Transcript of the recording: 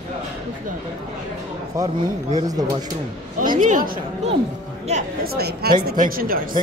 What's that? For me, where is the washroom? Men's Oh, here. Washroom. Come. Yeah, this way, past the kitchen doors.